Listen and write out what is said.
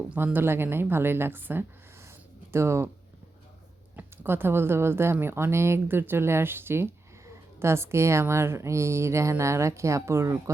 মন্দ লাগে নাই, ভালোই লাগছে। তো কথা বলতে বলতে আমি অনেক দূর চলে আসছি। তো আজকে আমার এই রেহানা রাখি আপুর।